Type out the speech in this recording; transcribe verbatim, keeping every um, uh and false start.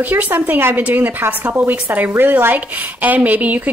Here's something I've been doing the past couple weeks that I really like, and maybe you could